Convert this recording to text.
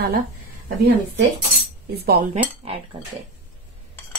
डाला। अभी हम इसे इस बाउल में ऐड करते हैं।